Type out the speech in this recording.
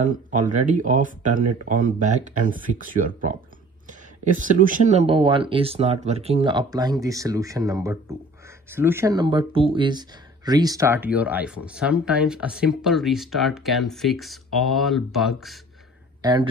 Already off, turn it on back and fix your problem. If solution number one is not working, now applying the solution number two. Solution number two is restart your iPhone. Sometimes a simple restart can fix all bugs and